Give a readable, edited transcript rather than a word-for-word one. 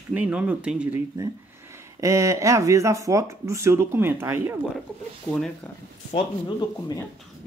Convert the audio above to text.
Nem nome eu tenho direito, né? É a vez da foto do seu documento. Aí agora complicou, né, cara? Foto do meu documento.